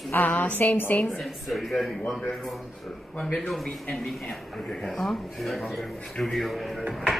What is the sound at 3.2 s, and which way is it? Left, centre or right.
Speech, centre.